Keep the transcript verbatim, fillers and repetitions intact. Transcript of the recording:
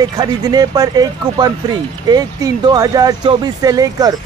खरीदने पर एक कूपन फ्री। एक तीन दो हजार चौबीस से लेकर।